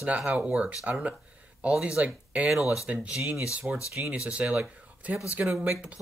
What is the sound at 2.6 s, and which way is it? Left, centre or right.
Speech, left.